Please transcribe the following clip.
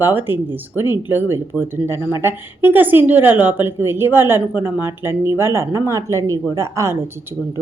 ప్రభావతిని తీసుకుని ఇంట్లోకి వెళ్ళిపోతుందన్నమాట. ఇంకా సింధూర లోపలికి వెళ్ళి వాళ్ళు అనుకున్న మాటలన్నీ, వాళ్ళు అన్న మాటలన్నీ కూడా ఆలోచించుకుంటూ.